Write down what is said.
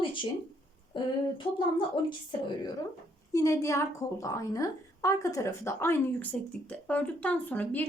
İçin toplamda 12 sıra örüyorum. Yine diğer kolda aynı. Arka tarafı da aynı yükseklikte ördükten sonra bir